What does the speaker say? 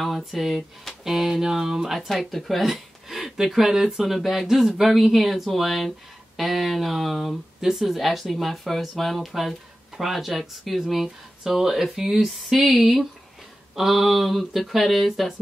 Talented. And I typed the credits on the back. This is very hands-on, and this is actually my first vinyl project, excuse me. So if you see the credits, that's